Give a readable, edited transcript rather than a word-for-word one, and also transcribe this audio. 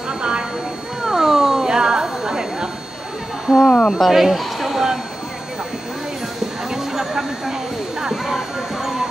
Oh. Yeah, I had enough. Oh, buddy. So, I guess you're not coming to.